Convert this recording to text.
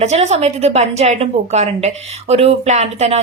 ചില സമയത്ത് ഇത് ബഞ്ചായിട്ടും പൂക്കാറുണ്ട്. ഒരു പ്ലാന്റ് തന്നെ.